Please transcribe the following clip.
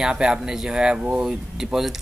यहाँ पे आपने जो है वो डिपॉजिट।